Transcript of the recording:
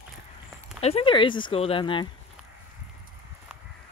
I think there is a school down there.